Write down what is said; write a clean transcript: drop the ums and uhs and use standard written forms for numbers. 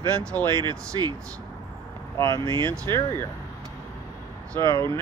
Ventilated seats on the interior. So